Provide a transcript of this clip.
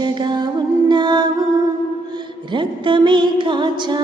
ఉన్నావు, రక్తమే కాచా.